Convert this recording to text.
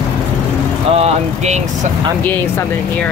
I'm getting something here.